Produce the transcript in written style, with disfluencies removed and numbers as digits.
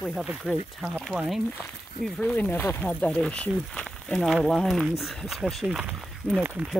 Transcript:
We have a great top line. We've really never had that issue in our lines, especially, you know, compared.